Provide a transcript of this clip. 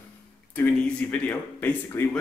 Do an easy video, basically.